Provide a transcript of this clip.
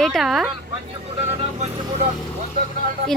రేటా?